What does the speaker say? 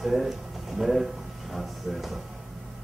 셋, 넷, 다섯, 여섯.